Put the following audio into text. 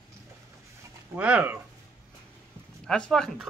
Whoa. That's fucking